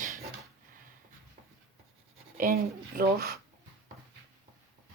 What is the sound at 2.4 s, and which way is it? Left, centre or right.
Speech, right.